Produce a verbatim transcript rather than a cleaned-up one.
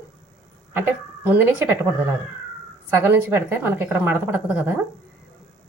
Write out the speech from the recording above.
అంటే ముందు నుంచి పెట్టకూడదు, ఇలాగ సగం నుంచి పెడితే మనకి ఇక్కడ మడత పడుతుంది కదా.